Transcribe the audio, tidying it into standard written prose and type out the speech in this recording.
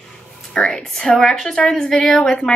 Alright, so we're actually starting this video with my